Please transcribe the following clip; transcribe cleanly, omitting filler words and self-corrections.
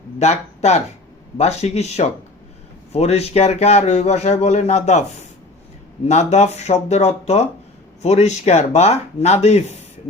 Doctor বা চিকিৎসক। পরিষ্কারকে আরবি ভাষায় বলে নাদাফ। নাদাফ শব্দের অর্থ পরিষ্কার বা নাদিফ।